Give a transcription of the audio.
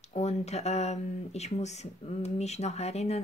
Und ich muss mich noch erinnern.